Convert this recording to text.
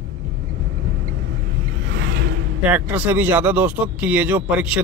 Tractor से भी ज़्यादा दोस्तों कि ये जो परीक्षित।